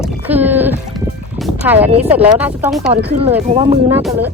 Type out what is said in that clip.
คือ ถ่ายอันนี้เสร็จแล้วน่าจะต้องตอนขึ้นเลย เพราะว่ามือน่าจะเลอะ